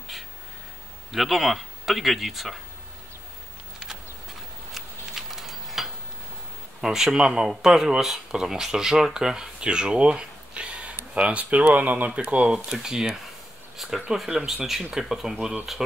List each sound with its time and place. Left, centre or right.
1.1 s speech: centre
4.7 s a sound: centre
6.8 s speech: centre
12.5 s speech: centre
15.3 s speech: centre